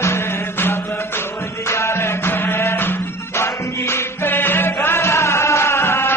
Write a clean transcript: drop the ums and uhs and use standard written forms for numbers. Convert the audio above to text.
सब बोलिया रखे। भंगी पे।